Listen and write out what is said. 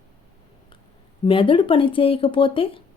మెదడు పనిచేయకపోతే?